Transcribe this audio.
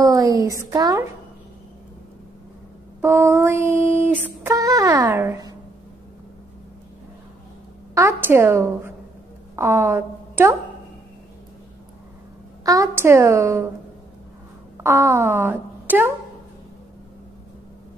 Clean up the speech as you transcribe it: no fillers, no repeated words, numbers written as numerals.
Police car, police car. Auto, auto, auto, auto.